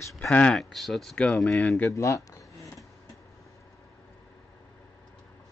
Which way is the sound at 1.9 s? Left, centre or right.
Left.